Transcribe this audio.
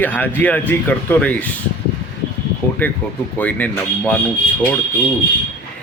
હાજી હાજી કરતો રહીશ. ખોટે ખોટું કોઈને નમવાનું છોડ તું.